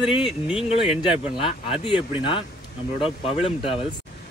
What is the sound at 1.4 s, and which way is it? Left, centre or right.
Speech, left.